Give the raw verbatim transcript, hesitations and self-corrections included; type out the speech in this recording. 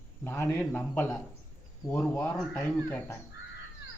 நானே நம்பலை. ஒரு வாரம் டைம் கேட்டேன்.